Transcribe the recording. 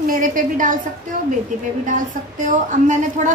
मेरे पे भी डाल सकते हो, बेटी पे भी डाल सकते हो। अब मैंने थोड़ा